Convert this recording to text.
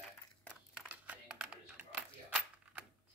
Dangerous. Yeah.